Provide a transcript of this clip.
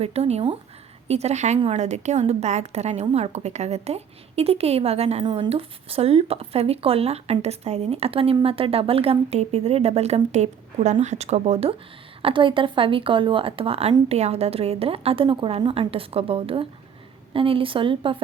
ಬಿಟ್ಟು ನೀವು ಈ ಥರ ಹ್ಯಾಂಗ್ ಮಾಡೋದಕ್ಕೆ ಒಂದು ಬ್ಯಾಗ್ ಥರ ನೀವು ಮಾಡ್ಕೋಬೇಕಾಗತ್ತೆ. ಇದಕ್ಕೆ ಇವಾಗ ನಾನು ಒಂದು ಸ್ವಲ್ಪ ಫೆವಿಕಾಲ್ನ ಅಂಟಿಸ್ತಾ ಇದ್ದೀನಿ. ಅಥವಾ ನಿಮ್ಮ ಹತ್ರ double gum tape ಇದ್ದರೆ double gum tape ಕೂಡ ಹಚ್ಕೋಬೋದು. ಅಥವಾ ಈ ಥರ ಫೆವಿಕಾಲು ಅಥವಾ ಅಂಟು ಯಾವುದಾದ್ರೂ ಇದ್ದರೆ ಅದನ್ನು ಕೂಡ ಅಂಟಿಸ್ಕೋಬೋದು. ನಾನಿಲ್ಲಿ ಸ್ವಲ್ಪ.